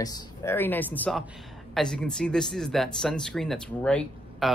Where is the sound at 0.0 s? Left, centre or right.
Centre.